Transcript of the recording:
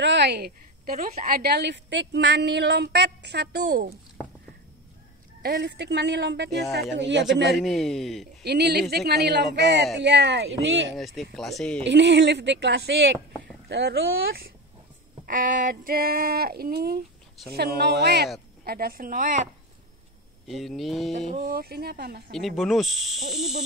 Roy. Terus ada lipstick mani lompet satu. Lipstick mani lompetnya satu. Ya, Yang iya benar. Ini. Ini lipstick mani lompet. Ya, ini yang lipstick klasik. Ini lipstick klasik. Terus ada ini Snow White. Ada Snow White. Ini. Terus ini apa, Mas? Ini bonus. Oh, ini bonus.